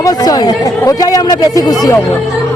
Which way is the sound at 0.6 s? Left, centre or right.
Left.